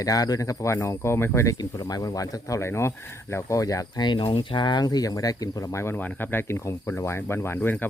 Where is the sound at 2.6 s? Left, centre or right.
Left.